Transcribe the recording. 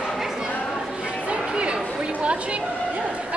Thank you. Were you watching? Yeah.